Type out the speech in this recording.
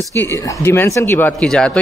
इसकी डिमेंशन की बात की जाए तो।